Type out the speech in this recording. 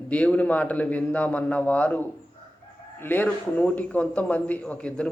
దేవుని మాటలు విందామన్న వారు లేరు. నూటి కొంతమంది, ఒక ఇద్దరు.